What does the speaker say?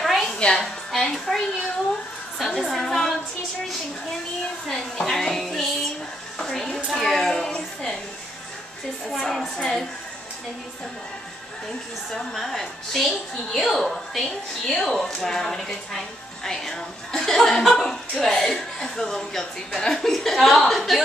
Right? Yeah. And for you. So this is all t-shirts and candies and everything for you guys. And just That's wanted to send you some love. Thank you so much. Thank you. Thank you. Wow. You having a good time? I am. Good. I feel a little guilty, but I'm good. Oh, you.